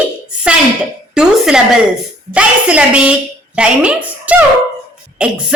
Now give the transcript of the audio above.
Cent, two syllables. Disyllabic, di means two.